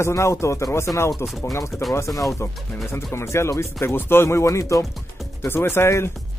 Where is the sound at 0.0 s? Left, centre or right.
Left.